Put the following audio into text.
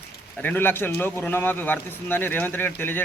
2 లక్షల లోపు రుణమాఫీ వర్తిస్తుందని రేవంత్ రెడ్డి తెలియజేయడం.